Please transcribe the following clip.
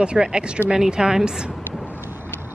Go through it extra many times.